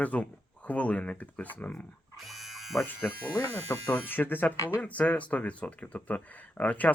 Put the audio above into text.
Внизу хвилини підписано. Бачите, хвилини, тобто 60 хвилин — це 100%. Тобто час.